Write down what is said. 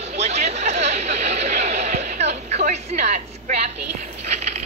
Would you? Of course not, Scrappy.